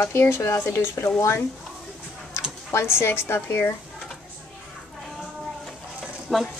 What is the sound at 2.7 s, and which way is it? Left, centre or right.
A woman's voice, left.